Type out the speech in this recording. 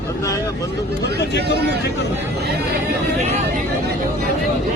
बंद आहे का? बंद? चेक करून.